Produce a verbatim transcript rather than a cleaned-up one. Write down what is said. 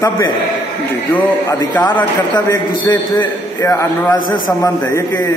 कर्तव्य है, जो अधिकार और कर्तव्य एक दूसरे से अनिवार्य संबंध है। एक।